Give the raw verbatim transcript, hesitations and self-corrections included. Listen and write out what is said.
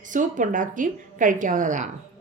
Soup ഉണ്ടാക്കിയും കഴിക്കാവുന്നതാണ്.